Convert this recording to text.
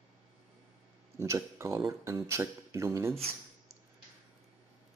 Check color and check luminance.